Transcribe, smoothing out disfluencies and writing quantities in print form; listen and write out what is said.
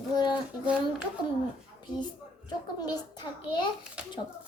이거랑 조금 비슷하게.